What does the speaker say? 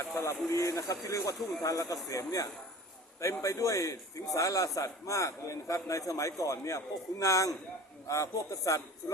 สระบุรีนะครับที่เรียกว่าทุ่งธารเกษมเนี่ย เต็มไปด้วยสิงสาราสัตว์มากเลยนะครับในสมัยก่อนเนี่ยพวกขุนนาง พวกกษัตริย์สุ